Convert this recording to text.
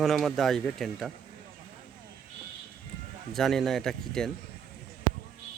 মধ্যে আসবে ট্রেনটা, জানি না এটা কি ট্রেন।